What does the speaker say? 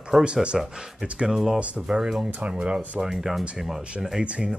Processor. It's going to last a very long time without slowing down too much. An 18